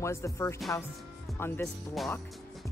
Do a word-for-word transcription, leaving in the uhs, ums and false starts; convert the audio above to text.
Was the first house on this block.